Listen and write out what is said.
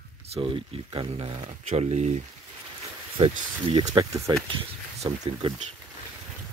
So you can actually fetch, we expect to fetch something good.